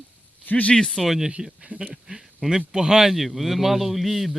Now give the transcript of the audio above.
Чужі соняхи. Вони погані, вони мало олії.